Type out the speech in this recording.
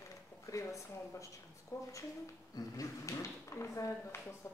Pokriva samo Bašćansku općinu i zajedno smo sa